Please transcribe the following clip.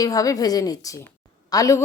এইভাবে ভেজে নিচ্ছি। আলুগুলো।